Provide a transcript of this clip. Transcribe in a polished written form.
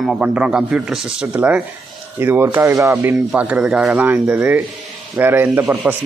நம்ம பண்ணுறோம் கம்ப்யூட்டர் சிஸ்டத்தில் இது ஒர்க் ஆகுதா அப்படின்னு பார்க்குறதுக்காக தான் இந்த இது. வேறு எந்த பர்பஸ்.